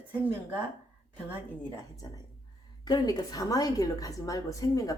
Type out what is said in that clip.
생명과 평안이니라 했잖아요. 그러니까 사망의 길로 가지 말고 생명과